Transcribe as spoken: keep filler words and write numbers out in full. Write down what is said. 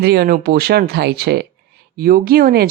ઇન્દ્રિયોનું પોષણ થાય છે. યોગીઓને.